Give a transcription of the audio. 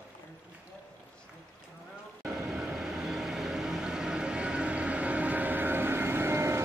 Air.